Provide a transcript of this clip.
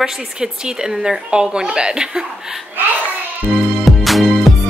Brush these kids' teeth and then they're all going to bed.